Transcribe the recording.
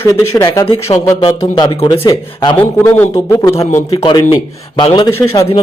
সেদেশের একাধিক সংবাদ মাধ্যম দাবি করেছে এমন কোনো মন্তব্য প্রধানমন্ত্রী করেননি। বাংলাদেশের স্বাধীনতা।